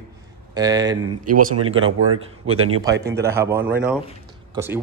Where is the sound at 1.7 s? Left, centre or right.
Right.